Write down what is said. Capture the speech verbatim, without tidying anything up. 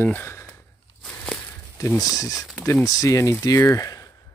Didn't see, didn't see any deer.